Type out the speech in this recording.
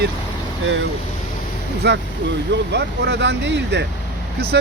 Bir uzak yol var. Oradan değil de kısa.